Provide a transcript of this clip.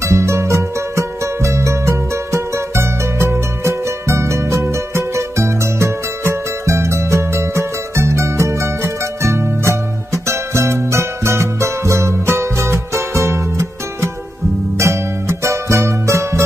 (no speech)